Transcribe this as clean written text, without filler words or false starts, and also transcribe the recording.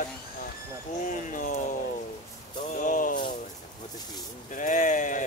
Uno, dos, tres.